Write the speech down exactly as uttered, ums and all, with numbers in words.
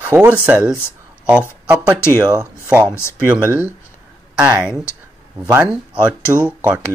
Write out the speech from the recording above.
Four cells of upper tier forms plumule and one or two cotyledons.